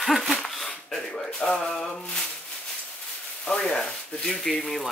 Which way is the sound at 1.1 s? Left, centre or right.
Left.